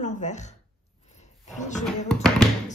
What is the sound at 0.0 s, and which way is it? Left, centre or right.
Speech, centre.